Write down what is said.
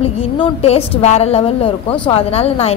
இன்னும் டேஸ்ட் வேறு லெவலில் இருக்கும். ஸோ அதனால் நான்